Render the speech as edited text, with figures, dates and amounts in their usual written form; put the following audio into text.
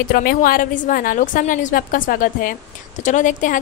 मित्रों, मैं हूं आरव रिजवाना, लोक सामना न्यूज़ में आपका स्वागत है। तो चलो देखते हैं।